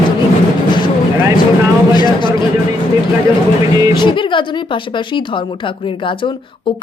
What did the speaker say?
রায়পুর নাওবাজার সর্বজনীন শিব গাজন কমিটি। শিবের গাজনের পাশাপাশি ধর্ম ঠাকুরের গাজন ও।